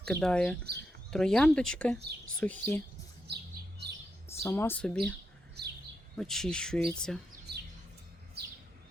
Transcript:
Кидає трояндочки сухі, сама собі очищується.